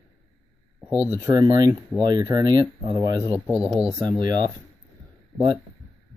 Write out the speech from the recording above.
Hold the trim ring while you're turning it, otherwise it'll pull the whole assembly off. But